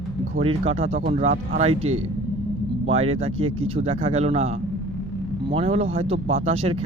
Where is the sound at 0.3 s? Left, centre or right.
Right.